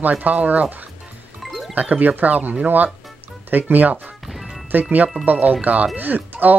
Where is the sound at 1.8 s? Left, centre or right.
Right.